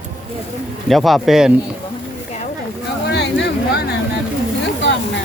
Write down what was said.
เดี๋ยวพาเป็น เอาอะไรนั่งบ่นั่นนั่นถือกล้องน่ะ